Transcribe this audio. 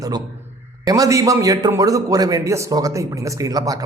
தரும். யமதீபம் ஏற்றும் பொழுது கூற வேண்டிய ஸ்லோகத்தை இப்போ நீங்கள் ஸ்க்ரீனில் பார்க்கலாம்.